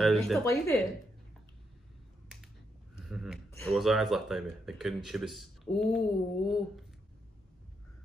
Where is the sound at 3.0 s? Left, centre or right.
Centre.